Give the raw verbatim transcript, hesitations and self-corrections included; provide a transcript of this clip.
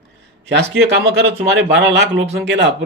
शासकीय कामं करत सुमारे बारा लाख लोकसंख्येला.